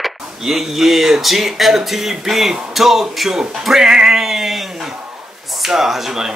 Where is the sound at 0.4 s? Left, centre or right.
Centre.